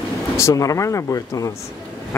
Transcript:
Все нормально будет у нас?